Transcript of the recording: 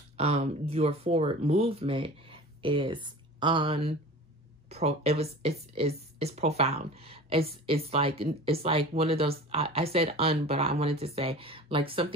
Your forward movement is it's profound. It's like one of those, I said un, but I wanted to say like something.